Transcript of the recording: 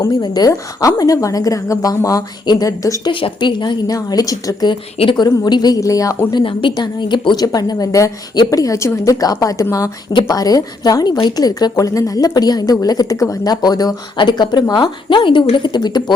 பொம்மி வந்து அம்மனை வணங்குறாங்க. வாமா, இந்த துஷ்ட சக்தி எல்லாம் என்ன அழிச்சிட்டு இருக்கு, இதுக்கு ஒரு முடிவு இல்லையா? உன்னை நம்பித்தானா இங்கே பூஜை பண்ண வந்த, எப்படியாச்சும் வந்து காப்பாத்துமா. இங்க பாரு, ராணி வயிற்றுல இருக்கிற குழந்தை நல்லபடியா இந்த உலகத்துக்கு வந்தா போதும், அதுக்கப்புறமா நான் இந்த உலகத்தை விட்டு.